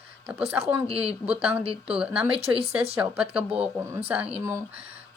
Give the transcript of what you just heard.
Tapos ako ang gibutang dito na may choices siya, upat ka buok kung unsa ang imong.